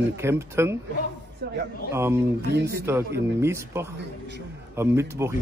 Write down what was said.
In Kempten, am Dienstag in Miesbach, am Mittwoch in